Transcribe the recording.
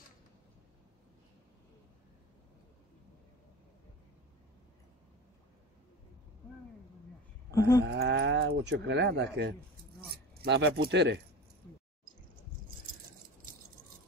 A, o ciocănea dacă n-avea putere.